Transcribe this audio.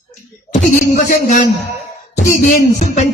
ที่ดินก็เช่นกัน ที่ดินซึ่งเป็น